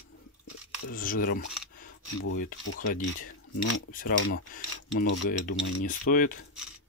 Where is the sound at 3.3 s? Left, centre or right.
Left.